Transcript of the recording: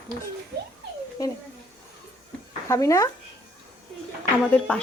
খাবি না? আমাদের।